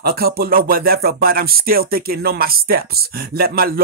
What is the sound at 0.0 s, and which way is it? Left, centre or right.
Speech, right.